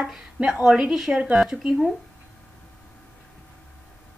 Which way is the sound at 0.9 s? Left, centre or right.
Centre.